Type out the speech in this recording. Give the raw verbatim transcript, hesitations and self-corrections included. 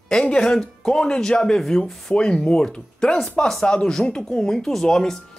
Enguerrand, conde de Abbeville, foi morto, transpassado junto com muitos homens.